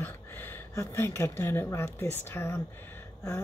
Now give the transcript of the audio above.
I think I've done it right this time.